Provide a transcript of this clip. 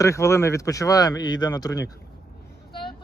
3 хвилини відпочиваємо і йде на турнік.